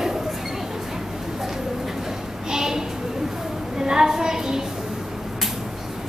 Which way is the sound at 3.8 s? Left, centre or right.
Right.